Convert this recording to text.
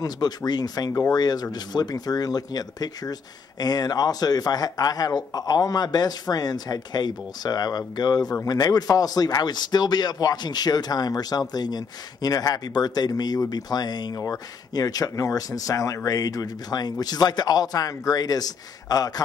Books reading Fangorias or just flipping through and looking at the pictures. And also, if I had all my best friends had cable, so I would go over, and when they would fall asleep, I would still be up watching Showtime or something, and, you know, Happy Birthday to Me would be playing, or, you know, Chuck Norris and Silent Rage would be playing, which is like the all-time greatest.